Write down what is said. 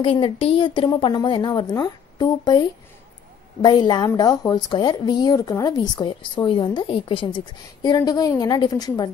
இங்கே இந்த டீயை திரும்ப பண்ணும்போது என்ன வருதுன்னா 2 pi by lambda whole square, வியும் இருக்கனால V square. So இது வந்து ஈக்குவேஷன் 6. இது ரெண்டுக்கும் நீங்கள் என்ன டிஃபரன்ஷியேட்.